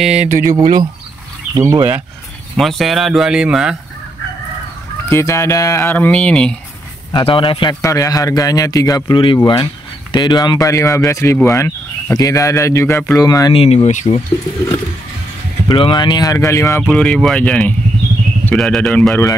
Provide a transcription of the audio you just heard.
70 jumbo ya. Monstera 25. Kita ada Army nih atau reflektor ya, harganya 30 ribuan. T24 15 ribuan. Kita ada juga Plumani nih bosku. Plumani harga 50.000 aja nih. Sudah ada daun baru lagi.